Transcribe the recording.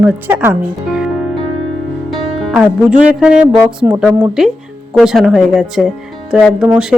হচ্ছে আমি। আর বুজুর এখানে বক্স মোটামুটি গোছানো হয়ে গেছে, তো একদম সে।